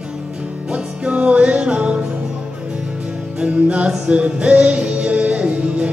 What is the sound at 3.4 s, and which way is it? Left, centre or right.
Music, right.